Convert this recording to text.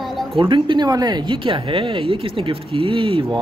Cold drink पीने वाले हैं। ये क्या है? ये किसने गिफ्ट की?